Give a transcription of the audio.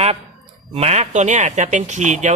Mark ตัวเนี้ยจะเป็นขีดย